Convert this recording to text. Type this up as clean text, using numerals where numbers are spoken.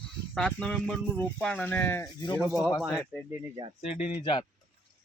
7 નવેમ્બરનું રોપાણ અને 0265 શેરડીની જાત. શેરડીની જાત.